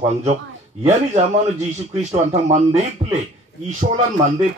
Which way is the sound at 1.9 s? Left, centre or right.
Right.